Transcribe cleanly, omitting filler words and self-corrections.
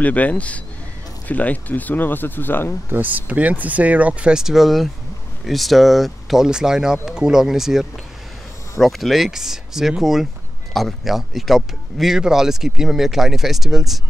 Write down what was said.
Bands. Vielleicht willst du noch was dazu sagen? Das Brienzersee Rock Festival ist ein tolles Line-Up, cool organisiert. Rock the Lakes, sehr cool. Aber ja, ich glaube, wie überall, es gibt immer mehr kleine Festivals.